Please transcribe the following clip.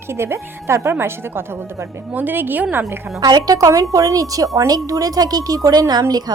দেবে, তারপর মায়ের সাথে কথা বলতে পারবে। মন্দিরে গিয়েও নাম লেখানো। আরেকটা কমেন্ট পড়ে নিচ্ছি, অনেক দূরে থাকি কি করে নাম লেখা।